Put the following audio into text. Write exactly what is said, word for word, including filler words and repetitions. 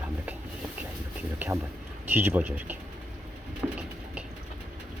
이렇게 이렇게 이렇게 이렇게 한번 뒤집어줘. 이렇게 이렇게 이렇게.